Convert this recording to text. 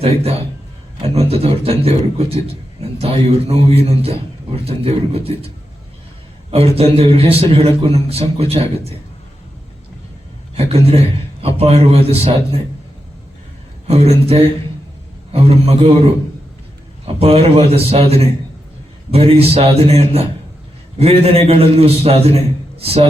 ಇದ್ದ ಅನ್ನುವಂಥದ್ದು ಅವ್ರ ತಂದೆಯವ್ರಿಗೆ ಗೊತ್ತಿತ್ತು. ನನ್ನ ತಾಯಿಯವ್ರ ನೋವು ಏನು ಅಂತ ಅವ್ರ ತಂದೆಯವ್ರಿಗೆ ಗೊತ್ತಿತ್ತು. ಅವ್ರ ತಂದೆಯವ್ರ ಹೆಸರು ಹೇಳಕ್ಕೂ ನಮ್ಗೆ ಸಂಕೋಚ ಆಗುತ್ತೆ. ಯಾಕಂದ್ರೆ ಅಪಾರವಾದ ಸಾಧನೆ ಅವರಂತೆ ಅವರ ಮಗವರು ಅಪಾರವಾದ ಸಾಧನೆ. ಬರೀ ಸಾಧನೆ ಅಲ್ಲ, ವೇದನೆಗಳಲ್ಲೂ ಸಾಧನೆ.